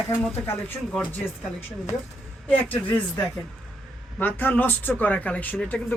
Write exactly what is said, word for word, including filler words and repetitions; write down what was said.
দেখার মতো collection, gorgeous collection. এই একটা ড্রেস দেখেন, মাথা নষ্ট করা কালেকশন। এটা কিন্তু।